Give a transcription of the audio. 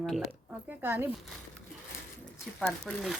Okay, కానీ purple.